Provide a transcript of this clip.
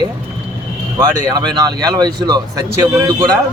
వాడు 84 ఏళ్ల వయసులో సచ్చే ముందు కూడా.